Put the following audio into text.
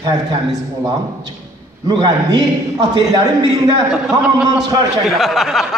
Tərtəmiz olan müğənni otellərin birində hamamdan çıxarkən yaxalandı.